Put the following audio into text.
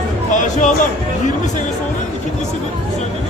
Tacı alan 20 sene sonra ikincisi düzenleniyor.